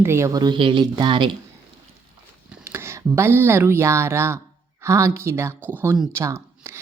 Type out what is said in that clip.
ಬೇಂದ್ರೆಯವರು ಹೇಳಿದ್ದಾರೆ. ಬಲ್ಲರು ಯಾರ ಹಾಕಿದ ಹೊಂಚ.